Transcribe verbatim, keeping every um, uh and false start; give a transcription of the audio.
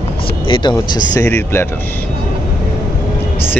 এটা হচ্ছে সেহরির প্ল্যাটার।